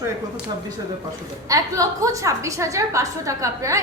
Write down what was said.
1,26,500 টাকা। 1,26,500 টাকা আপনারা।